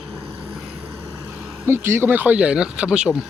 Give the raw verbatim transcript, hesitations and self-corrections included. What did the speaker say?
มุ้งกี้ก็ไม่ค่อยใหญ่นะท่านผู้ชม